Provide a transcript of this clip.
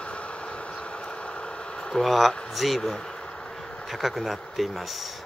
ここは随分高くなっています。